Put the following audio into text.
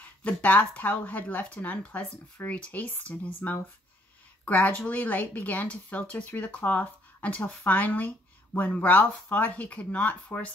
The bath towel had left an unpleasant furry taste in his mouth. Gradually, light began to filter through the cloth until finally, when Ralph thought he could not force